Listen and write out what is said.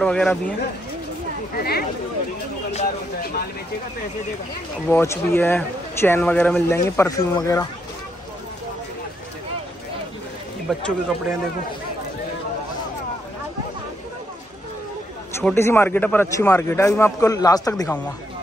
वगैरह भी हैं, वॉच भी है, चैन वगैरह मिल जाएंगे, परफ्यूम वगैरह। ये बच्चों के कपड़े हैं देखो। छोटी सी मार्केट है पर अच्छी मार्केट है। अभी मैं आपको लास्ट तक दिखाऊंगा।